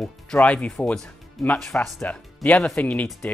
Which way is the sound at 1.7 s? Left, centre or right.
Left.